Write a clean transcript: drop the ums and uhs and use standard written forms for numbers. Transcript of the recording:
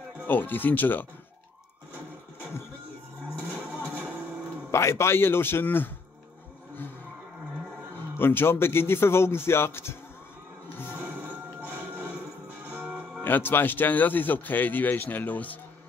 Oh, die sind schon da. Bye bye, ihr Luschen. Und schon beginnt die Verfolgungsjagd. Ja, 2 Sterne, das ist okay, die wäre ich schnell los.